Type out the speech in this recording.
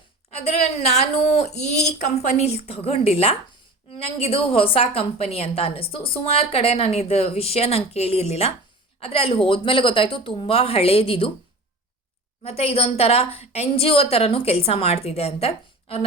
ಆದರೆ ನಾನು ಈ ಕಂಪನೀಲಿ ತೊಗೊಂಡಿಲ್ಲ. ನನಗಿದು ಹೊಸ ಕಂಪನಿ ಅಂತ ಅನ್ನಿಸ್ತು. ಸುಮಾರು ಕಡೆ ನಾನು ಇದು ವಿಷಯ ನಂಗೆ ಕೇಳಿರಲಿಲ್ಲ. ಆದರೆ ಅಲ್ಲಿ ಹೋದ್ಮೇಲೆ ಗೊತ್ತಾಯಿತು ತುಂಬ ಹಳೇದಿದು. ಮತ್ತು ಇದೊಂಥರ NGO ಥರನೂ ಕೆಲಸ ಮಾಡ್ತಿದೆ ಅಂತೆ.